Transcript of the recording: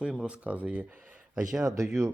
Їм розказує. А я даю.